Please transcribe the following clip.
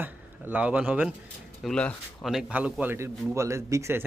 লাভবান হবেন। এগুলা অনেক ভালো কোয়ালিটির ব্লু বার্লেস, বিগ সাইজ।